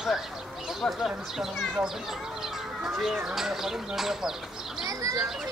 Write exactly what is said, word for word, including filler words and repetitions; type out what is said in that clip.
Üç tane oyuncu aldım. Böyle yaparım, böyle yaparım.